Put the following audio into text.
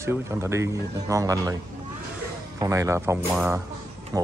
Xíu cho người ta đi ngon lành liền. Phòng này là phòng.